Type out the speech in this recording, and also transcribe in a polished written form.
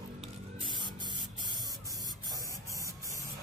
(no speech)